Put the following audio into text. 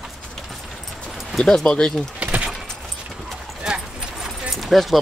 Get basketball, Gracie. Yeah. Basketball.